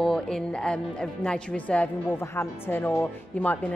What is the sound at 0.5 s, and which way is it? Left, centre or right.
A woman's voice, centre.